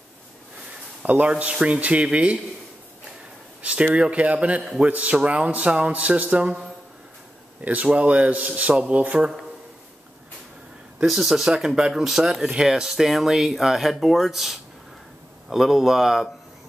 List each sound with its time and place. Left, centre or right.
1.0 s a man's voice: right
3.6 s a man's voice: centre
7.6 s a man's voice: right
11.1 s speech: centre